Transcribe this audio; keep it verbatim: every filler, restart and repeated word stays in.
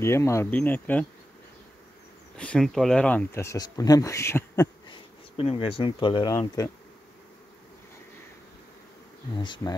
E mai bine că sunt tolerantă, să spunem așa. Spunem că sunt tolerantă. Nu mai.